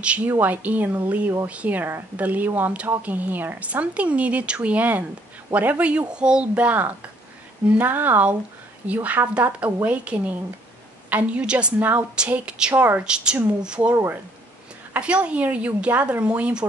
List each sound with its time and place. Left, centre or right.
0.0 s speech: centre
12.7 s speech: right
13.0 s speech: centre
15.0 s speech: centre